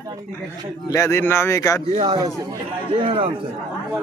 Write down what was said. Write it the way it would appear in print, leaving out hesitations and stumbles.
ले दिन नामे का। जय राम सर।